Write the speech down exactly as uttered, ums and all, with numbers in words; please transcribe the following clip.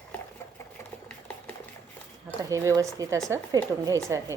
आता हे व्यवस्थित असं फेटून घ्यायचं आहे.